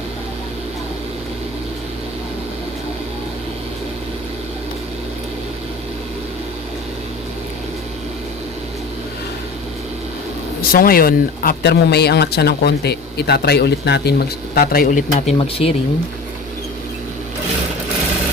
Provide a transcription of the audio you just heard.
So ngayon, after mo maiangat siya ng konti, itatry ulit natin mag-shearing.